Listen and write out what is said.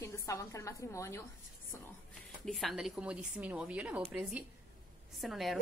Che indossavo anche al matrimonio, sono dei sandali comodissimi nuovi, io li avevo presi, se non ero.